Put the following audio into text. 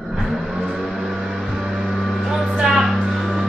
Don't stop.